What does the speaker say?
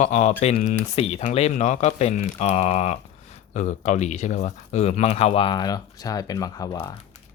เป็นสีทั้งเล่มเนาะก็เป็น เกาหลีใช่ไหมวะเออมังฮวาเนาะใช่เป็นมังฮวา